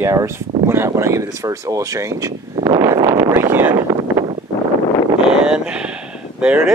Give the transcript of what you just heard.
Hours when I give it its first oil change. Break in, and there it